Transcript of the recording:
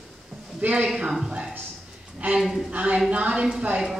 Very complex. And I am not in favor.